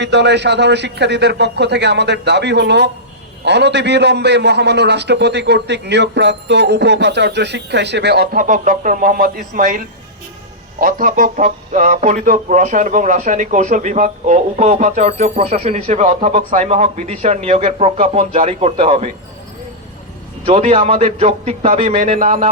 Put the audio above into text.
বিশ্ববিদ্যালয়ের সাধারণ শিক্ষার্থীদের পক্ষ থেকে আমাদের দাবি হলো, অনতিবিলম্বে মহামান্য রাষ্ট্রপতি কর্তৃক নিয়োগপ্রাপ্ত উপ উপাচার্য শিক্ষা হিসেবে অধ্যাপক ডক্টর মোহাম্মদ ইসমাইল, অধ্যাপক ফলিত রসায়ন এবং রাসায়নিক কৌশল বিভাগ ও উপ উপাচার্য প্রশাসন হিসেবে অধ্যাপক সাইমা হক বিদিশার নিয়োগের প্রজ্ঞাপন জারি করতে হবে। যদি আমাদের যৌক্তিক দাবি মেনে না নেওয়া